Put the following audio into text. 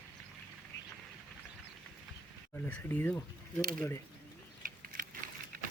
અને સડી જો જો ગળે.